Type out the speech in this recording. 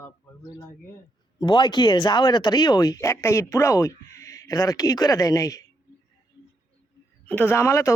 ভয় কি এর? যাও, এটা তোর ই ওই একটা ইট পুরা ওই, এটা তোর কি করে দেয় নাই তো জামালে তো।